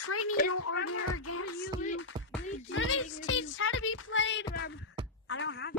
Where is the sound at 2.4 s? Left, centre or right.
Left.